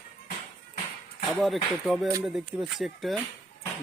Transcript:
আবার একটা টবে আমরা দেখতে পাচ্ছি একটা।